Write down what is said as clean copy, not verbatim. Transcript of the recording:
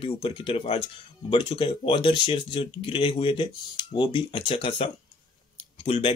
भी ऊपर की तरफ आज बढ़ चुका है। अदर शेयर्स जो गिरे हुए थे वो भी अच्छा खासा पुल बैक।